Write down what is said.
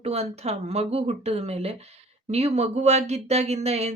ಹುಟ್ಟುವಂಥ ಮಗು ಹುಟ್ಟಿದ ಮೇಲೆ ನೀವು ಮಗುವಾಗಿದ್ದಾಗಿಂದ ಏನು.